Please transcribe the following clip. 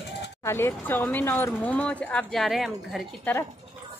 खा लिए चाउमीन और मोमोज, अब जा रहे हैं हम घर की तरफ।